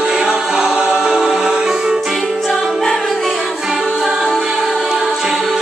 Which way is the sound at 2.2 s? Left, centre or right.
Centre.